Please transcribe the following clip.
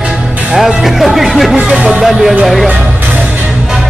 ऐश कराने के लिए मुझसे बदला लिया जाएगा।